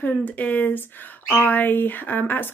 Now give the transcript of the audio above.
Happened is I at